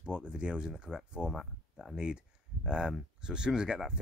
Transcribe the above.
Export the videos in the correct format that I need. So as soon as I get that